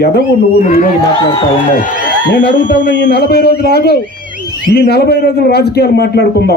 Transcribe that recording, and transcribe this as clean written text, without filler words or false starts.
ఎదవు నువ్వు ఈరోజు మాట్లాడుతూ ఉన్నావు. నేను అడుగుతా ఉన్నా, ఈ 40 రోజులు ఆగు, ఈ 40 రోజులు రాజకీయాలు మాట్లాడుకుందాం.